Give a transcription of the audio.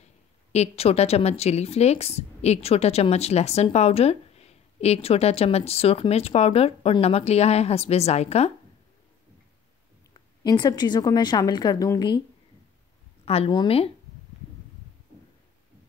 1 छोटा चम्मच chilli flakes, 1 छोटा चम्मच लहसुन पाउडर, 1 छोटा चम्मच सुर्ख मिर्च पाउडर और नमक लिया है हस्ब ज़ायका। इन सब चीज़ों को मैं शामिल कर दूंगी आलूओं में।